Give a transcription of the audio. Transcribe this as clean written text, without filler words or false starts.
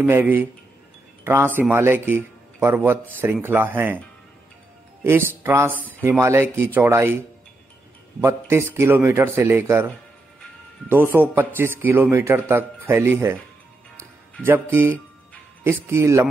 में भी ट्रांस हिमालय की पर्वत श्रृंखला हैं। इस ट्रांस हिमालय की चौड़ाई 32 किलोमीटर से लेकर 225 किलोमीटर तक फैली है, जबकि इसकी।